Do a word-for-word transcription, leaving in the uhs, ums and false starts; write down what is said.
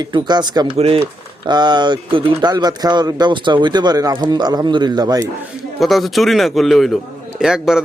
একটু কাজ কাম করে আহ, একটু ডাল ভাত খাওয়ার ব্যবস্থা হইতে পারে। আলহামদুলিল্লাহ ভাই, কথা হচ্ছে চুরি না করলে হইলো একবার।